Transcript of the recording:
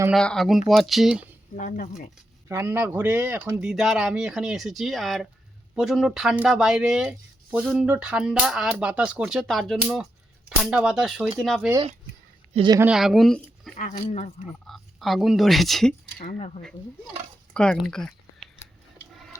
আমরা আগুন পোয়াচ্ছি রান্নাঘরে। রান্নাঘরে। এখন দিদার আমি এখানে এসেছি। আর প্রচণ্ড ঠান্ডা বাইরে, প্রচণ্ড ঠান্ডা আর বাতাস করছে, তার জন্য ঠান্ডা বাতাস সইতে না পেয়ে এই যেখানে আগুন রান্নাঘরে। আগুন ধরেছি। রান্নাঘরে। কয়েক কয়েক।